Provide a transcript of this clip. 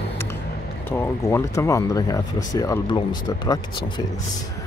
Ta och gå en liten vandring här för att se all blomsterprakt som finns.